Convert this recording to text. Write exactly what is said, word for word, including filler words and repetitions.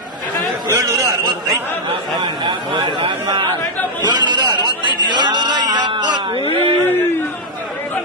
ಏಳ್ನೂರ ಅರವತ್ತೈದು, ಏಳ್ನೂರ ಅರವತ್ತೈದು, ಏಳ್ನೂರ ಎಪ್ಪತ್ತು.